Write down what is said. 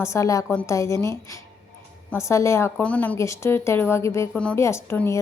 ಮಸಾಲೆ ಹಾಕ್ಕೊತಾ ಇದ್ದೀನಿ. ಮಸಾಲೆ ಹಾಕ್ಕೊಂಡು ನಮ್ಗೆ ಎಷ್ಟು ತೆಳುವಾಗಿ ಬೇಕು ನೋಡಿ ಅಷ್ಟು ನೀರು.